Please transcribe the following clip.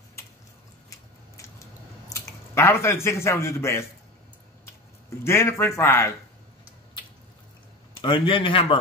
I would say the chicken sandwich is the best. Then the French fries. And then the hamburger.